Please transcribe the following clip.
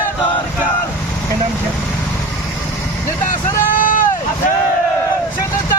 দরকার। নেতা আছে রে? সে নেতা।